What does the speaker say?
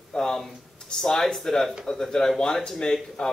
Slides that I wanted to make.